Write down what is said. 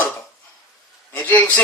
இருக்கும். மெட்டீரியல்.